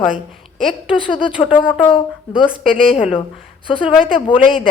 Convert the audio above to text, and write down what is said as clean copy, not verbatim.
হয়। একটু শুধু ছোটো মোটো দোষ পেলেই হলো, শ্বশুরবাড়িতে বলেই দেয়।